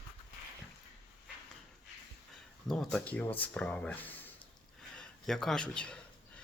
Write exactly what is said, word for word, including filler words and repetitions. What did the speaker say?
Ну, такі от справи. Як кажуть,